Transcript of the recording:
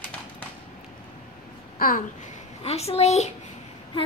Actually,